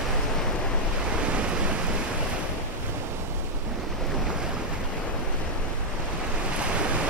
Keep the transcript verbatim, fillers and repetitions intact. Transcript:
(no speech)